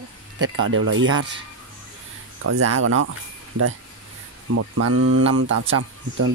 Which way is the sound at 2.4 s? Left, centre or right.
Right.